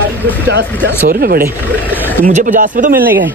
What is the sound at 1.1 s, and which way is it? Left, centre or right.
Speech, right.